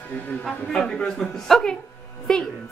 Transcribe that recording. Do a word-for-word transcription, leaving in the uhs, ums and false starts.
Happy Christmas. Okay. See.